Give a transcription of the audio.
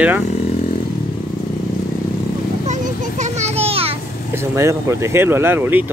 ¿Era? ¿Cuál es esa madera? Esa madera para protegerlo al arbolito.